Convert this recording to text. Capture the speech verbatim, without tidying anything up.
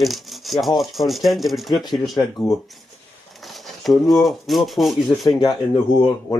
Your heart's content. If it grips, you just let go. So no, no poke is the finger in the hole.